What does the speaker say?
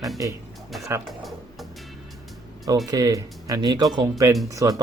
นั่นเองนะครับ โอเค อันนี้ก็คงเป็นส่วน